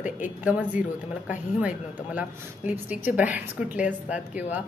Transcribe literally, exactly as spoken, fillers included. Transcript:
ते एकदमच झिरो होते. मला काहीही माहीत नव्हतं. मला लिपस्टिकचे ब्रँड्स कुठले असतात किंवा.